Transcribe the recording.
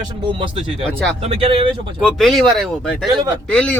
બહુ મસ્ત છે ત્યાંનું. તમે ક્યારે આવ્યા છો પછી? કોઈ પહેલી વાર આવ્યો ભાઈ. પહેલી વાર? પહેલી.